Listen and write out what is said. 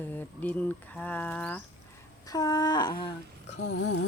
ดดินคา ข้า คอ